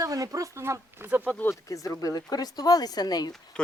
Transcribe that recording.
Вони просто нам западло таке зробили, користувалися нею.